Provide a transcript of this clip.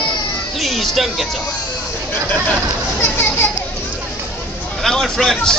Please don't get up. And now in French.